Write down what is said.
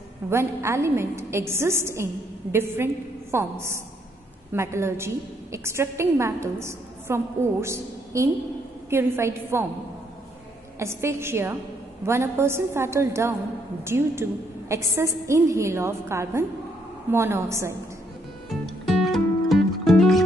When element exists in different forms. Metallurgy, extracting metals from ores in purified form. Asphyxia, when a person falls down due to excess inhale of carbon monoxide.